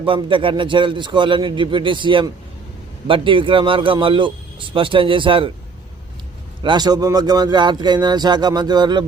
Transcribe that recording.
పంపితే కఠిన చర్యలు తీసుకోవాలని డిప్యూటీ సీఎం భట్టి విక్రమార్క మల్లు స్పష్టం చేశారు. రాష్ట్ర ఉప ముఖ్యమంత్రి, ఆర్థిక ఇంధన శాఖ మంత్రివర్యులు.